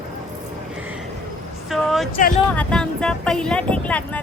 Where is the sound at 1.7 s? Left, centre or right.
Centre.